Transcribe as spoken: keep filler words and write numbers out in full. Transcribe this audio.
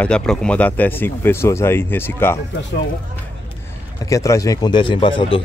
Mas dá para acomodar até cinco pessoas aí nesse carro. Aqui atrás vem com o desembaçador.